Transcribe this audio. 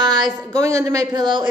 Guys, going under my pillow.